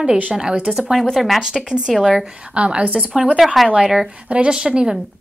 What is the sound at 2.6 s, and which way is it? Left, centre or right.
Speech, right.